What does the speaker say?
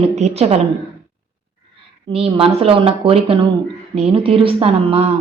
తీర్చగలను. నీ మనసులో ఉన్న కోరికను నేను తీరుస్తానమ్మా.